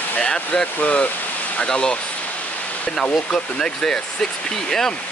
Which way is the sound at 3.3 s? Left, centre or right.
Centre.